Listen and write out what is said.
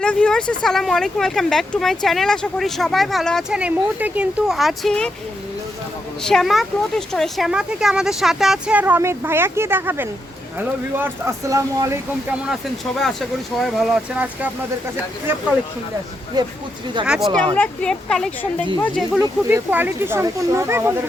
Hello viewers, আসসালামু আলাইকুম, welcome back to my channel. আশা করি সবাই ভালো আছেন। এই মুহূর্তে কিন্তু আছি শ্যামা ক্লথ স্টোরে। শ্যামা থেকে আমাদের সাথে আছে রমিত ভাইয়া, কি দেখাবেন? হ্যালো ভিউয়ার্স, আসসালামু আলাইকুম। কেমন আছেন সবাই? আশা করি সবাই ভালো আছেন। আজকে আপনাদের কাছে ক্রেপ কালেকশন নিয়ে আসছি, ক্রেপ কুচরি যাকে বলা হয়। আজকে আমরা ক্রেপ কালেকশন দেখবো, যেগুলো খুবই কোয়ালিটি সম্পন্ন হবে এবং আমাদের।